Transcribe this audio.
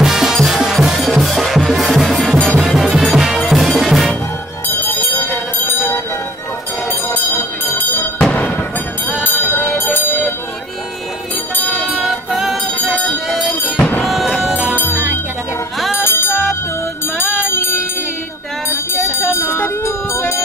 Madre de mi vida, padre de mi amor, alza tus manitas y échanos tu.